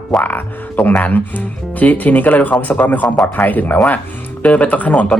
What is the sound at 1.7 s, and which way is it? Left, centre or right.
Speech, left.